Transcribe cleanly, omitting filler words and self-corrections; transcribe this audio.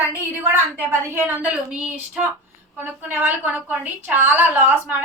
అండి. ఇది కూడా అంతే 1500. మీ ఇష్టం, కొనుక్కునే వాళ్ళు కొనుక్కోండి. చాలా లాస్ మేడం.